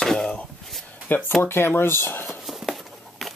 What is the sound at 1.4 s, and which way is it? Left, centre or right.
Speech, left.